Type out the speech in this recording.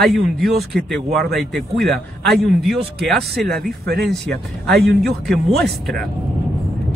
Hay un Dios que te guarda y te cuida. Hay un Dios que hace la diferencia. Hay un Dios que muestra.